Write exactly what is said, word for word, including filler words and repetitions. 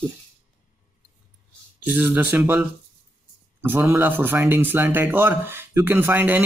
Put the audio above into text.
This is the simple formula for finding slant height, or you can find any.